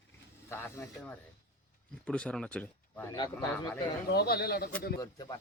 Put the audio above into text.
సాహసం మరి. ఇప్పుడు శరణొచ్చడి. దొరికితే.